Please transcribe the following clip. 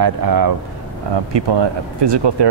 People, physical therapy.